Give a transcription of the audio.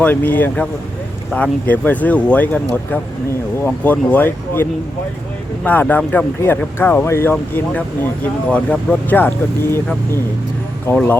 ค่อยมีกันครับ ตังค์เก็บไว้ซื้อหวยกันหมดครับ นี่โอ้บางคนหวยกิน หน้าดำคร่ำเครียดครับข้าวไม่ยอมกินครับ นี่กินก่อนครับรสชาติก็ดีครับนี่เกาเหลา